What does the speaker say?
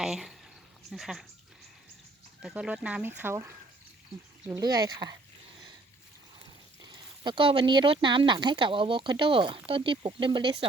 นะคะ แต่ก็รดน้ำให้เขา อยู่เรื่อยค่ะ แล้วก็วันนี้รดน้ำหนักให้กับอะโวคาโดต้นที่ปลูกด้วยเมล็ด